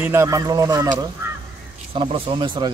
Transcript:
ఈయన మండలంలోనే ఉన్నారు సనపల సోమేశ్వరరావు.